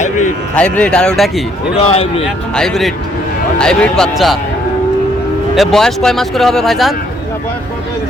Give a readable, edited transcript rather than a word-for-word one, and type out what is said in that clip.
Hybrid. আর ওটা কি? Hybrid. Hybrid, hybrid বাচ্চা। এ বয়স কয় মাস করে হবে ভাইজান?